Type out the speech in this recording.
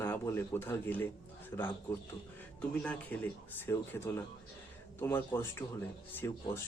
না বলে কোথাও গেলে রাগ করতো, তুমি না খেলে সেও খেত না, তোমার কষ্ট হলে সেও কষ্ট।